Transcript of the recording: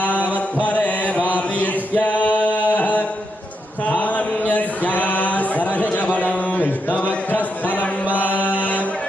మధ్వరే వాపి యస్యాః స్థానం యస్యాః సరసిజవనం విష్ణువక్షస్థలం వా.